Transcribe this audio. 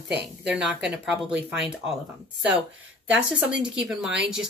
thing. They're not going to probably find all of them. So that's just something to keep in mind. Just